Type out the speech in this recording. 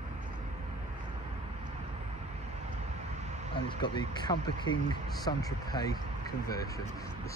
And it's got the Camper King Saint Tropez conversion. The